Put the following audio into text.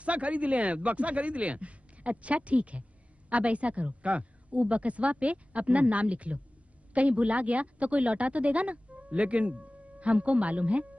बक्सा खरीद लिए हैं, बक्सा खरीद लिए हैं। अच्छा ठीक है, अब ऐसा करो, वो बकसवा पे अपना नाम लिख लो, कहीं भुला गया तो कोई लौटा तो देगा ना। लेकिन हमको मालूम है।